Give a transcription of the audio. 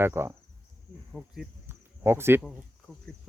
ก็ 60 60 60